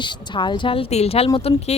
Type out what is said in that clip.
ঝাল ঝাল তেল ঝাল মতন খেয়ে।